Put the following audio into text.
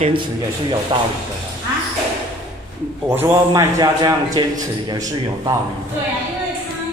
坚持也是有道理的。啊？我说卖家这样坚持也是有道理的。对啊，因为他。